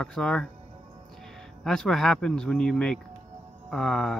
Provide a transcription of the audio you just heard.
Are. That's what happens when you make